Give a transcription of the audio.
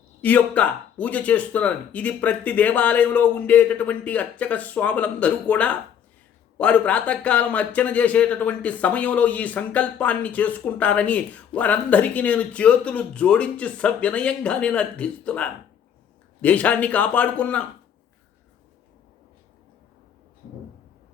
ఈ యొక్క పూజ చేస్తున్నాను. ఇది ప్రతి దేవాలయంలో ఉండేటటువంటి అర్చక స్వాములందరూ కూడా వారు ప్రాతకాలం అర్చన చేసేటటువంటి సమయంలో ఈ సంకల్పాన్ని చేసుకుంటారని వారందరికీ నేను చేతులు జోడించి సవినయంగా నేను అర్థిస్తున్నాను. దేశాన్ని కాపాడుకున్నాం.